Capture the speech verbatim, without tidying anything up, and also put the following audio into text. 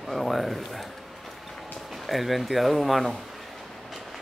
Bueno, el, el ventilador humano.